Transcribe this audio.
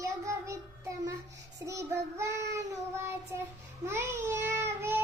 યોગવિત્તમઃ. શ્રી ભગવાન ઉવાચ. મય્યાવે.